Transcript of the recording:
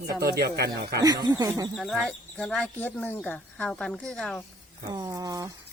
ก็ตัวเดียวกันเนาะครับเนาะ คันว่า71ก็เข้ากันคือเก่า อ๋อ